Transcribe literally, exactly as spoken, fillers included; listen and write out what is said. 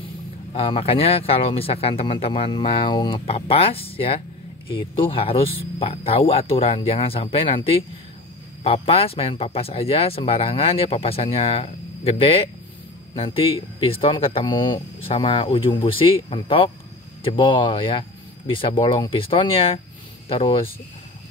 E, makanya kalau misalkan teman-teman mau ngepapas ya, itu harus pak tahu aturan, jangan sampai nanti papas, main papas aja sembarangan ya, papasannya gede, nanti piston ketemu sama ujung busi mentok, jebol ya, bisa bolong pistonnya, terus.